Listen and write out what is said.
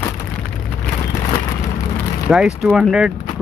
Guys 200।